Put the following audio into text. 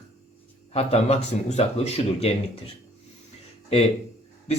Hatta maksimum uzaklığı şudur, genliktir. Biz